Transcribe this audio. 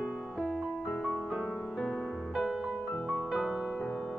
(no speech)